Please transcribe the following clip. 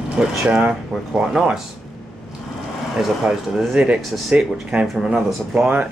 which were quite nice, as opposed to the Z-axis set, which came from another supplier.